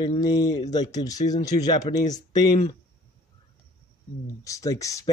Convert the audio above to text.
Like the season 2 Japanese theme, like